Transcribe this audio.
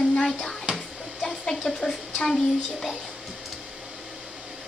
Nighttime, but that's like the perfect time to use your bed.